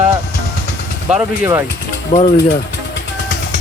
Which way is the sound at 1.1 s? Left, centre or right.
Centre.